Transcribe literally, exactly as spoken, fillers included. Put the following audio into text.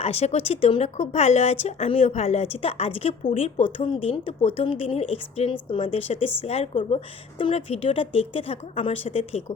আশা করছি তোমরা খুব ভালো আছো, আমিও ভালো আছি। তো আজকে পুরীর প্রথম দিন, তো প্রথম দিনের এক্সপিরিয়েন্স তোমাদের সাথে শেয়ার করব। তোমরা ভিডিওটা দেখতে থাকো, আমার সাথে থেকো।